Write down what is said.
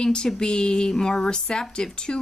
To be more receptive to